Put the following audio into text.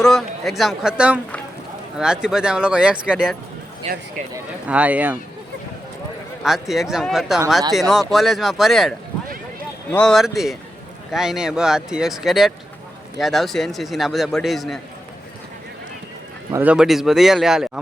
Exam ખતમ. હવે આજથી બધા લોકો એક્સ કેડેટ. હા, એમ આજથી એક્ઝામ ખતમ. આજથી નો કોલેજમાં પરેડ, નો વર્દી, કાંઈ નહીં. બસ આજથી એક્સ કેડેટ. યાદ આવશે એનસીસી ના બધા બડીઝને. મારા જો બડીઝ બધા લે હાલે.